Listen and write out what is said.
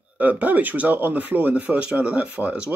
Babic was out on the floor in the first round of that fight as well.